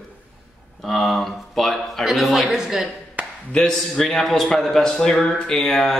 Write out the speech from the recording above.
But I really like good. This green apple is probably the best flavor, and